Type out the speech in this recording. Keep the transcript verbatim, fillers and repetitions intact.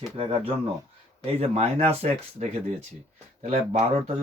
ঠিক রাখার জন্য এই যে মাইনাস এক্স রেখে দিয়েছি। তাহলে বারোটা।